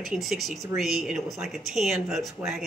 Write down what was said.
1963, and it was like a tan Volkswagen.